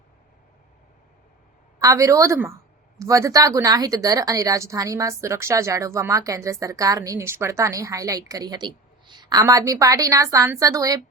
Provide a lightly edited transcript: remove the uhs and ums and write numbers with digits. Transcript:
આ વિરોધમાં વધતા ગુનાહિત દર અને રાજધાનીમાં સુરક્ષા જાળવવામાં કેન્દ્ર સરકારની નિષ્ફળતાને હાઇલાઇટ કરી હતી. આમ આદમી પાર્ટીના સાંસદોએ.